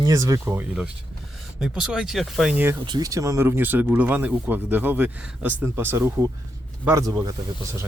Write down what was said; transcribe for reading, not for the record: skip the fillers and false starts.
Niezwykłą ilość. No i posłuchajcie, jak fajnie. Oczywiście mamy również regulowany układ wdechowy, asystent pasa ruchu, bardzo bogate wyposażenie.